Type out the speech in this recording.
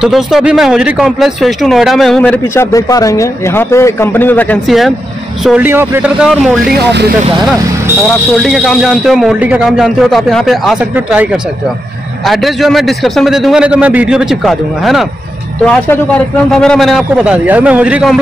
तो दोस्तों अभी मैं hosiery complex phase 2 Noida में हूँ। मेरे पीछे आप देख पा रहे हैं यहाँ पे कंपनी में वैकेंसी है सोल्डिंग ऑपरेटर का और मोल्डिंग ऑपरेटर का, है ना। अगर आप सोल्डिंग का काम जानते हो, मोल्डिंग का काम जानते हो तो आप यहाँ पे आ सकते हो, ट्राई कर सकते हो। एड्रेस जो है मैं डिस्क्रिप्शन में दे दूंगा, नहीं तो मैं वीडियो पे चिपका दूंगा, है ना। तो आज का जो कार्यक्रम था मेरा मैंने आपको बता दिया। मैं होजरी कॉम्प्लेक्स।